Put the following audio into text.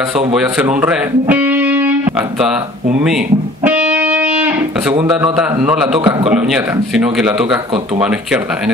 Caso voy a hacer un re hasta un mi. La segunda nota no la tocas con la uñeta, sino que la tocas con tu mano izquierda. En